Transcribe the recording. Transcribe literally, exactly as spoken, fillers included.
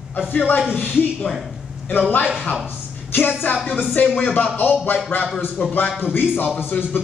I feel like a heat lamp in a lighthouse. Can't say I feel the same way about all white rappers or black police officers, but